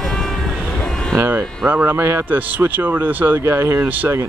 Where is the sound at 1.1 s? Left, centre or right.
Right.